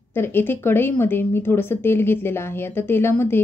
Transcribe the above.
तर येथे कढईमध्ये मी थोडंसं तेल घेतलेलं आहे. आता तेलामध्ये